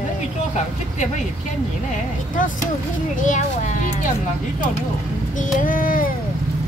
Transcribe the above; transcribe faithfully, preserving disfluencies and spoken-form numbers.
你做上这点会骗你呢？伊都收去了啊。一点人去做了。对。